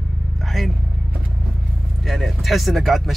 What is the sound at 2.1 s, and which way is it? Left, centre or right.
Speech, centre.